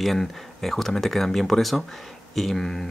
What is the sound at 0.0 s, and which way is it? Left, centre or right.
Speech, centre.